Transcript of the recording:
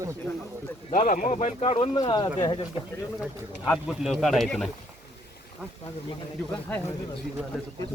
दादा, मोबाईल काढून त्या ह्याच्यात घ्या. आत गुतल्यावर काढायचं नाही.